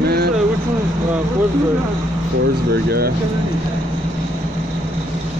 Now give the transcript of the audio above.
Which one is Forsberg? Forsberg, yeah.